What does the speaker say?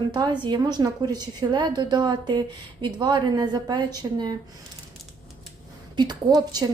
Фантазія, можна куряче філе додати, відварене, запечене, підкопчене.